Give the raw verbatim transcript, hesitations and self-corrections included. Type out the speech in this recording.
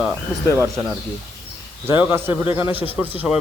বুঝতে পারছেন আর কি। যাই হোক, আজকের ভিডিও এখানে শেষ করছি। সবাই।